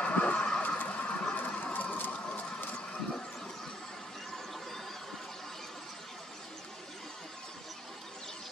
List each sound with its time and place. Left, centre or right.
0.0 s vehicle: left
0.6 s horse: left
1.3 s a sound: left